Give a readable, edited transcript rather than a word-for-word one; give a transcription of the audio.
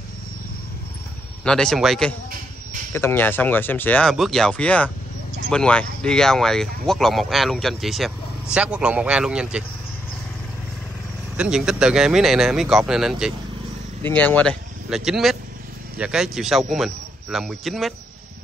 Nó để xem quay cái tông nhà xong rồi xem sẽ bước vào phía bên ngoài, đi ra ngoài quốc lộ 1A luôn cho anh chị xem, sát quốc lộ 1A luôn nha anh chị. Tính diện tích từ ngay mí này nè, mí cột này nè anh chị, đi ngang qua đây là 9 m và cái chiều sâu của mình là 19 m.